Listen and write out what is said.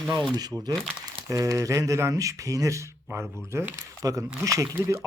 Ne olmuş burada? Rendelenmiş peynir var burada. Bakın bu şekilde bir